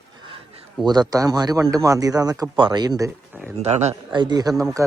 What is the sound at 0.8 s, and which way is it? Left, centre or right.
A man's voice, centre.